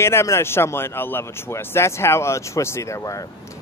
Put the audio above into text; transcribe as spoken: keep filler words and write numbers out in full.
An M. Night Shyamalan uh, level twist. That's how uh, twisty they were.